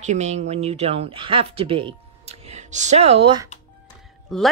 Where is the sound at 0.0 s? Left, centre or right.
Right.